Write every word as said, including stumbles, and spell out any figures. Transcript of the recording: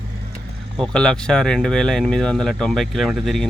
ఒక లక్ష రెండు వేల ఎనిమిది వందల తొంభై కిలోమీటర్ తిరిగింది.